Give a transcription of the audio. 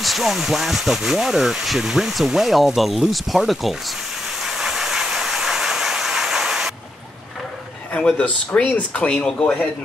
Strong blast of water should rinse away all the loose particles. And with the screens clean, we'll go ahead and